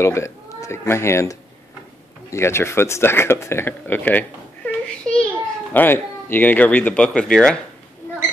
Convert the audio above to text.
Little bit. Take my hand. You got your foot stuck up there. Okay. All right. You gonna go read the book with Vera? No.